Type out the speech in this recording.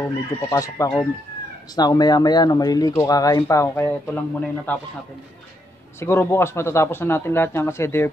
Medyo papasok pa ako. Tapos na ako maya-maya, no, maliligo, kakain pa ako. Kaya ito lang muna yung natapos natin. Siguro bukas matatapos na natin lahat yan kasi day.